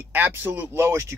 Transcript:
Absolute lowest you